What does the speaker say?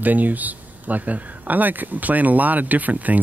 Venues like that? I like playing a lot of different things.